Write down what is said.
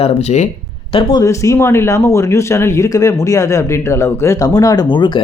ஆரம்பிச்சு தற்போது சீமான் இல்லாமல் ஒரு நியூஸ் சேனல் இருக்கவே முடியாது அப்படின்ற அளவுக்கு தமிழ்நாடு முழுக்க.